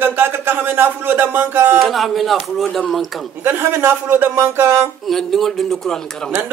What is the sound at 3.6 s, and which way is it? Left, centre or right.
Speech, right.